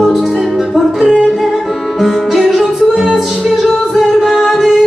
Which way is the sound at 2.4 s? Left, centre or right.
Centre.